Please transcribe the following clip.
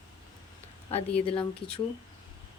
আর দিয়ে দিলাম কিছু।